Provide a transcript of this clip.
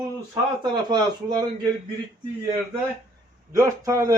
Sağ tarafa suların gelip biriktiği yerde 4 tane.